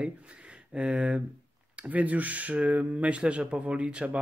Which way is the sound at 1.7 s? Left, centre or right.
Right.